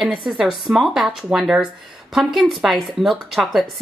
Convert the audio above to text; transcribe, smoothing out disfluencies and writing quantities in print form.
And this is their Small Batch Wonders Pumpkin Spice Milk Chocolate.